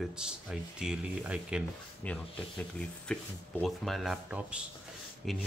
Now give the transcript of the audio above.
It's ideally I can, technically fit both my laptops in here.